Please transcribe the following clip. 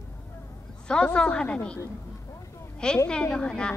創造花火、平成の花。